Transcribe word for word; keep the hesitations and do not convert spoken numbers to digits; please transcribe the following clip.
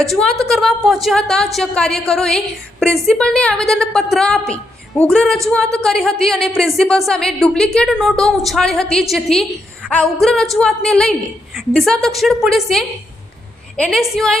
રજૂઆત કરવા પહોંચ્યા હતા, જ્યાં કાર્યકરોએ પ્રિન્સિપલને આવેદનપત્ર આપી ઉગ્ર રજૂઆત કરી હતી અને પ્રિન્સિપલ સામે ડુપ્લિકેટ નોટો ઉછાળી હતી. જેથી આ ઉગ્ર રજૂઆતને લઈને ડીસા દક્ષિણ પોલીસે એનએસયુઆઈ.